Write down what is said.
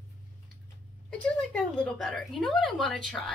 I do like that a little better. You know what I want to try?